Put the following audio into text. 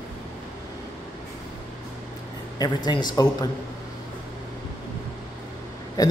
Everything's open. And